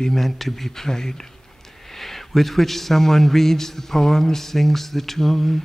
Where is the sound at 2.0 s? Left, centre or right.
Centre.